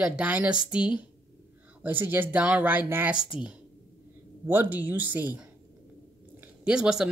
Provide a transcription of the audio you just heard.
A dynasty, or is it just downright nasty? What do you say? This was a